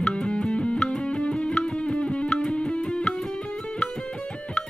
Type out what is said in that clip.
(no speech)